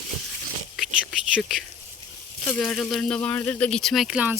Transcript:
Küçük küçük. Tabii aralarında vardır da gitmek lazım.